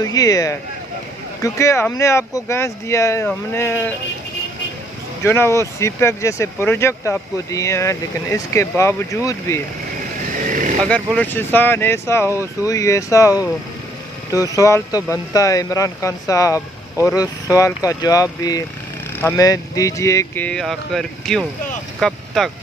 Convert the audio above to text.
ये है क्योंकि हमने आपको गैस दिया है, हमने जो ना वो सीपेक जैसे प्रोजेक्ट आपको दिए हैं, लेकिन इसके बावजूद भी अगर बलूचिस्तान ऐसा हो, सुई ऐसा हो, तो सवाल तो बनता है इमरान खान साहब, और उस सवाल का जवाब भी हमें दीजिए कि आखिर क्यों, कब तक।